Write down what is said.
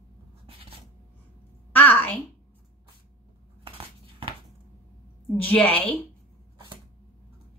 I, J,